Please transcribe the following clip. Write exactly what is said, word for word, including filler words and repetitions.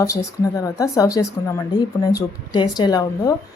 Of చేసుకున్న తర్వాత serve చేసుకుందామండి. ఇప్పుడు నేను చూ టేస్ట్ ఎలా ఉందో.